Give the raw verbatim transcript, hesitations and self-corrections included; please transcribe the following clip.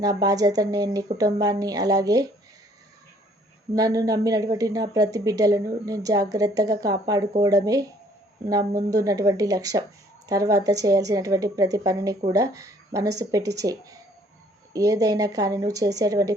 నా బాధ్యత నేను నీ కుటుంబాన్ని అలాగే నన్ను నమ్మినటువంటి నా ప్రతి బిడ్డలను నేను జాగ్రత్తగా కాపాడుకోవడమే నా ముందున్నటువంటి లక్ష్యం. తర్వాత చేయాల్సినటువంటి ప్రతి పనిని కూడా మనసు పెట్టి చేయి. ఏదైనా కానీ నువ్వు చేసేటువంటి.